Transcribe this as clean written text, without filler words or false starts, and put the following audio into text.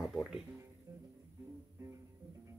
Apporter.